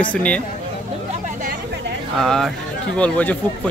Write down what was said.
কিছু নিয়ে। আর কি বলবো, যে ফুক।